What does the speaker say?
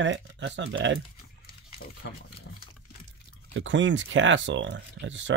That's not bad. Oh, come on now. The Queen's Castle. At the start.